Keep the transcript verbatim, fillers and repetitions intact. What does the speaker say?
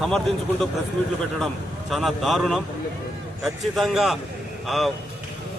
సమర్థించుకుంటూ press మీట్లు పెట్టడం చాలా దారుణం. ఖచ్చితంగా ఆ.